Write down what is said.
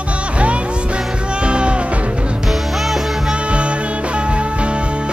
My head's spinning round. Arriva, arriva.